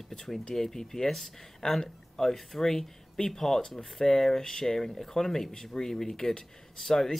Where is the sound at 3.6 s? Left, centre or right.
Left.